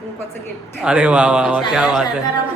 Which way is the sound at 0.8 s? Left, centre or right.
Centre.